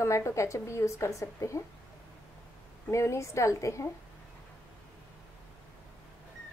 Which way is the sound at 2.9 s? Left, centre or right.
Left.